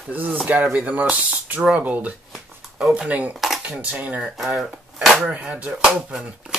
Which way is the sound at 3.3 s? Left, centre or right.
Centre.